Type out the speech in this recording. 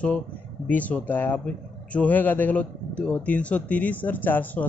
220 होता है। अब चूहे का देख लो 330 और 400।